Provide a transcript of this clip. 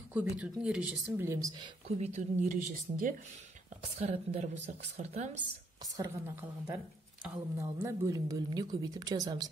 Көбейтудің ережесін білеміз. Көбейтудің ережесінде қысқаратындар болса қысқартамыз, қысқарғаннан қалғандарын алымын алымына, бөлім бөліміне көбейтіп жазамыз.